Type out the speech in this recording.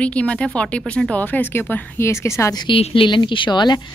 कीमत है, 40% ऑफ है इसके ऊपर। ये इसके साथ इसकी लीलन की शॉल है।